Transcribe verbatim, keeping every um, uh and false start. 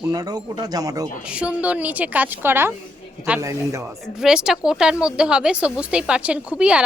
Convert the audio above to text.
ওনাটাও কোটা, জামাটাও কোটা। সুন্দর নিচে কাজ করা। আর লাইনিং দেওয়া আছে। ড্রেসটা কোটার মধ্যে হবে, সো বুঝতেই পারছেন খুবই।